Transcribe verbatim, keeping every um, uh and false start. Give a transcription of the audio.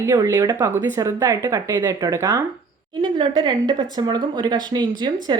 വലിയ ഉള്ളിയുടെ പകുതി ചെറുതായിട്ട് കട്ട് ചെയ്ത് ഇട്ട് കൊടുക്കാം. ഇനി ഇതിലോട്ട് രണ്ട് പച്ചമുളകും ഒരു കഷ്ണം ഇഞ്ചിയും ചെറിയ